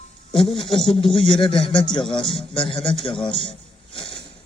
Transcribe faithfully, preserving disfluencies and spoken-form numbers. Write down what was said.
Onun oxunduğu yerə rəhmət yağar, mərhəmət yağar.